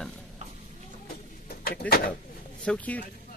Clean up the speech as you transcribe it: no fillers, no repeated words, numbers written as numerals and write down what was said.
Check this out. So cute.